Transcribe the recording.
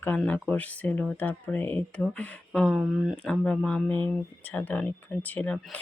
কান্না করছিল। তারপরে এই তো আমরা মা মেয়ে ছাদে অনেকক্ষণ ছিলাম।